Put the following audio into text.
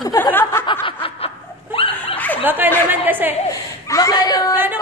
Baka naman kasi, baka plano.